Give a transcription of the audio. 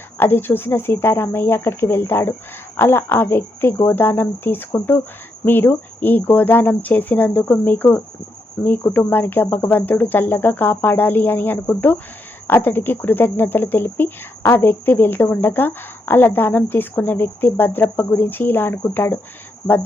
అది చూసిన సీతారామయ్య అక్కడికి వెళ్తాడు. అలా ఆ వ్యక్తి గోదానం తీసుకుంటూ, మీరు ఈ గోదానం చేసినందుకు మీకు మీ కుటుంబానికి ఆ భగవంతుడు చల్లగా కాపాడాలి అని అనుకుంటూ అతడికి కృతజ్ఞతలు తెలిపి ఆ వ్యక్తి వెళ్తూ ఉండగా, అలా దానం తీసుకున్న వ్యక్తి భద్రప్ప గురించి ఇలా అనుకుంటాడు.